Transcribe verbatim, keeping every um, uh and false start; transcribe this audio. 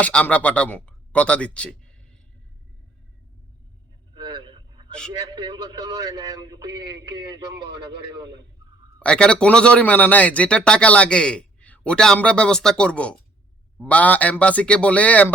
আমরা পাঠাবো, কথা দিচ্ছি। হ্যাঁ, আর যে অ্যাক্সিডেন্ট করছে মনে নাই, কি কি সম্ভাবনা জরিমানা? এখানে কোনো জরিমানা নাই, যেটা টাকা লাগে ওটা আমরা ব্যবস্থা করব, বা এম্বাসিকে বলে।